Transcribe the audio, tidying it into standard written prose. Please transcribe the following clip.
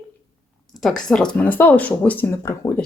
Так, зараз в мене стало, що гості не приходять.